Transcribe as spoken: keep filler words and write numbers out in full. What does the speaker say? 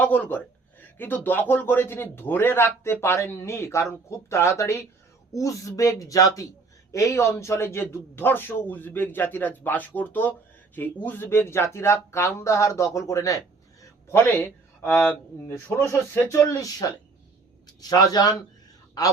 দখল করেন, কিন্তু দখল করে তিনি ধরে রাখতে পারেননি, কারণ খুব তাড়াতাড়ি উজবেক জাতি, এই অঞ্চলে যে দুর্ধর্ষ উজবেক জাতিরা বাস করত, সেই উজবেক জাতিরা কান্দাহার দখল করে নেয়। ফলে ষোলোশো ছেচল্লিশ সালে শাহজাহান।